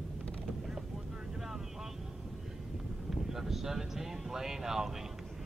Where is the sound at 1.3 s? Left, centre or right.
Centre.